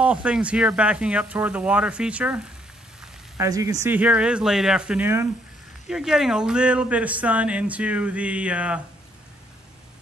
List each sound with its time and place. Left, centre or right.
0.0 s speech: centre